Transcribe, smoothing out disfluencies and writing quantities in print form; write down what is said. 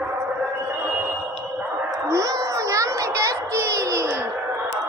Yummy, tasty.